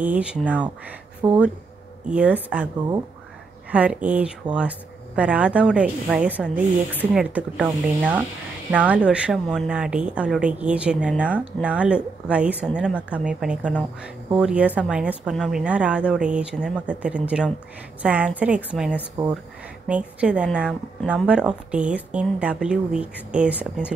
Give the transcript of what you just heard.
Age now. 4 years ago her age was. இப்போ ராதாவோட வயசு வந்து எக்ஸ்ன்னு எடுத்துக்கிட்டோம் அப்படின்னா 4 வருஷம் முன்னாடி அவளோட ஏஜ் என்னென்னா 4 வயசு வந்து நம்ம கம்மி பண்ணிக்கணும். 4 இயர்ஸை மைனஸ் பண்ணோம் அப்படின்னா ராதாவோட ஏஜ் வந்து நமக்கு தெரிஞ்சிடும். So answer x minus 4. Next, the number of days in W weeks is அப்படின்னு சொல்லி.